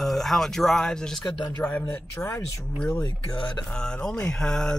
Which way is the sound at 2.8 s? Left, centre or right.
Centre.